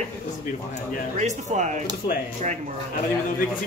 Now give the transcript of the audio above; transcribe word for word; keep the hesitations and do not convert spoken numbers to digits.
This is a beautiful hand, yeah. Raise the flag. With the flag. Dragon World. I don't even know if they can see.